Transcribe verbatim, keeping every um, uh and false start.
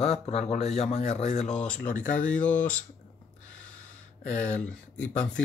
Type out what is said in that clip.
Por algo le llaman el rey de los loricáridos, el Hypancistrus.